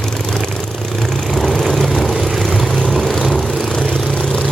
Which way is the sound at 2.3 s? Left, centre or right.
Centre.